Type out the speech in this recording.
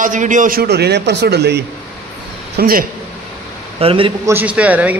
आज video shoot हो रही है, परसों डलेगी, समझे? और मेरी कोशिश तो यार है कि।